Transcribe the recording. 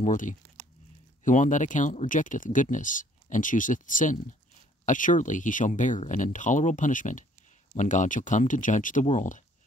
Unworthy, who on that account rejecteth goodness and chooseth sin, assuredly he shall bear an intolerable punishment when God shall come to judge the world.